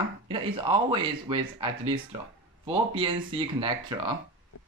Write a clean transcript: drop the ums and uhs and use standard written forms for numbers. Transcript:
It is always with at least 4 BNC connector.